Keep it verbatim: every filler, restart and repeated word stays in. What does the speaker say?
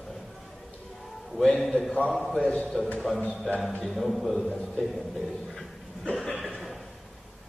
When the conquest of Constantinople has taken place,